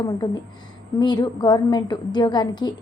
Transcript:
ఉంటుంది. మీరు గవర్నమెంట్ ఉద్యోగానికి.